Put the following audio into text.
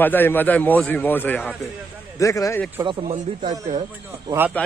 मजा ही मजा, मौज ही मौज है। यहाँ पे देख रहे हैं एक छोटा सा मंदिर टाइप का है, वहाँ पे।